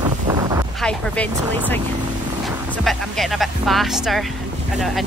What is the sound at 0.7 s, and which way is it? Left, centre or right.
Speech, centre.